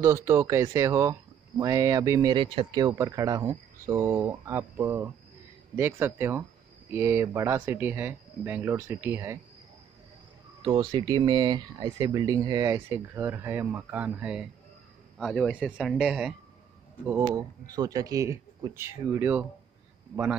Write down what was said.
दोस्तों कैसे हो? मैं अभी मेरे छत के ऊपर खड़ा हूँ। सो आप देख सकते हो ये बड़ा सिटी है, बेंगलोर सिटी है। तो सिटी में ऐसे बिल्डिंग है, ऐसे घर है, मकान है। आज वैसे संडे है तो सोचा कि कुछ वीडियो बना।